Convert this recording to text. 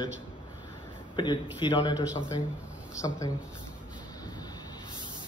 Put your feet on it or something. Something.